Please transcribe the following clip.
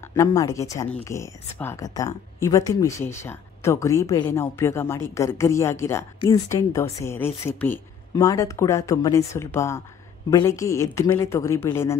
ನಮ್ಮ ಅಡುಗೆ ಚಾನೆಲ್ಗೆ ಸ್ವಾಗತ. ಇವತ್ತಿನ ವಿಶೇಷ ತೊಗರಿ ಬೇಳೆನ ಉಪಯೋಗ ಮಾಡಿ ಗರ್ಗರಿಯಾಗಿರೋ ಇನ್ಸ್ಟೆಂಟ್ ದೋಸೆ ರೆಸಿಪಿ ಮಾಡೋದು ಕೂಡ ತುಂಬಾ ಸುಲಭ. ಬೆಳಗ್ಗೆ ಎದ್ದ ಮೇಲೆ ತೊಗರಿ ಬೇಳೆನ